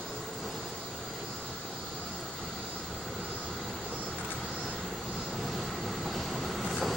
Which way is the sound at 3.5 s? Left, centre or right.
Centre.